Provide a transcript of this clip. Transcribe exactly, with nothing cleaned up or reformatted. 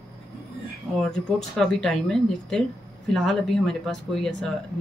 और रिपोर्ट्स का भी टाइम है, देखते हैं। फ़िलहाल अभी हमारे पास कोई ऐसा।